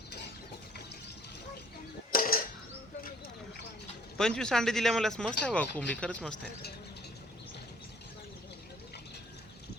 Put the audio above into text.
25 अंडे दिल्या मला. मस्त आहे बा कोंबडी, खरंच मस्त आहे.